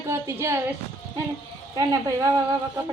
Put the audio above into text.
હતી જે હવે હે ને કાનાભાઈ વાવા વાવા કપડા.